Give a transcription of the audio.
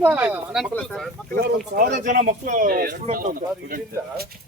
ಸುಮಾರು 1,000 ಜನ ಮಕ್ಕಳು ಸ್ಟೂಡೆಂಟ್.